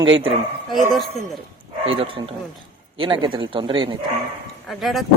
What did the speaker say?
ಐತ್ರಿ? 5 ವರ್ಷದಿಂದ ರೀ. 5 ವರ್ಷ. ಏನಾಗೈತ್ರಿ ಇಲ್ಲಿ? ತೊಂದರೆ ಏನೈತ್ರಿ? ಅಡ್ಡಾಡಕ್.